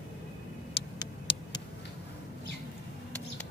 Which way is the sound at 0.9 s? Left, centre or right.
Centre.